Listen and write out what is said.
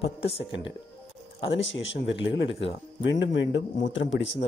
10 second. അതിനുശേഷം വിരലുകൾ എടുക്കുക. വീണ്ടും വീണ്ടും മൂത്രം പിടിച്ചു.